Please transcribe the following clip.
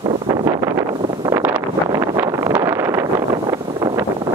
(no speech)